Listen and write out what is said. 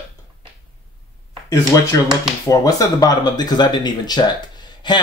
Is what you're looking for. What's at the bottom of it? Because I didn't even check.